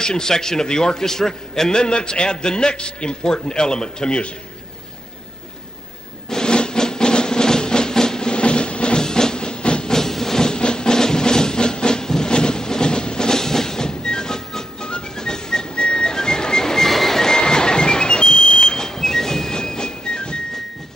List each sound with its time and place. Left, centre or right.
0.0 s a man's voice: centre
6.3 s drum: left
8.3 s train: left
9.9 s music: centre
14.9 s whistling: left